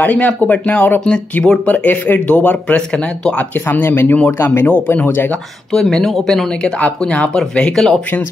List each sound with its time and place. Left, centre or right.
0.0 s speech: left
1.0 s speech: centre
3.6 s speech: left
5.7 s speech: centre